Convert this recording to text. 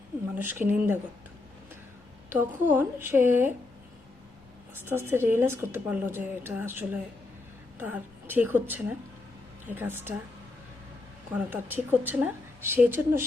মানুষকে নিন্দা করত। তখন সে আস্তে আস্তে রিয়েলাইজ করতে পারলো যে এটা আসলে তার ঠিক হচ্ছে না, এই কাজটা করা তার ঠিক হচ্ছে না। সেই জন্য।